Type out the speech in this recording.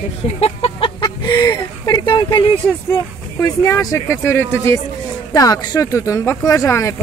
При том количестве вкусняшек, которые тут есть. Так, что тут он? Баклажаны.